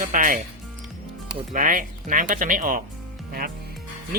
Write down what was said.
เข้าไป อุดไว้น้ำก็จะไม่ออกนะครับ